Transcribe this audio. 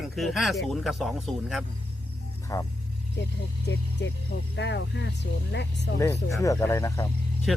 คือ50กับ20ครับ ครับ 767 769 50 และ20 เลขเชือกอะไรนะครับ เชือก